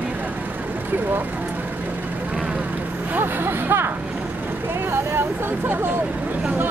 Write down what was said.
Cute 哦。哈哈。OK，好了，上车喽。